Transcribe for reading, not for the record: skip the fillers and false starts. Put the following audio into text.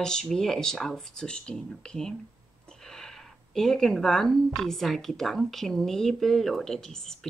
Schwer ist aufzustehen, okay? Irgendwann dieser Gedankennebel oder dieses